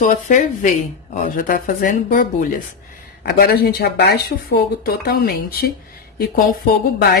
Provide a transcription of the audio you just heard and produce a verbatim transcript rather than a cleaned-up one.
A ferver, ó, já tá fazendo borbulhas. Agora a gente abaixa o fogo totalmente e com o fogo baixo.